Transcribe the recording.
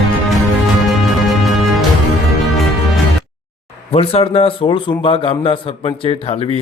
વલસાડના સોળસુંબા ગામના સરપંચે ઠાલવી.